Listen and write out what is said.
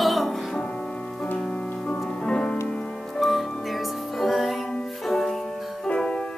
There's a fine, fine line.